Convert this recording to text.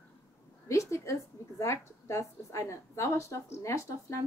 Wichtig ist, wie gesagt, dass es eine Sauerstoff- und Nährstoffpflanze